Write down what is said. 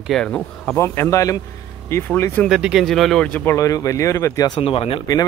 ആയിരുന്നു. അപ്പം എന്തായാലും ഈ fully synthetic engine oil ഒഴിച്ചപ്പോൾ ഉള്ള ഒരു വലിയൊരു വ്യത്യാസം എന്ന് പറഞ്ഞാൽ, പിന്നെ.